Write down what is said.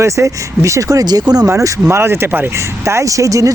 রয়েছে, বিশেষ করে যে কোনো মানুষ মারা যেতে পারে। তাই সেই জিনিস।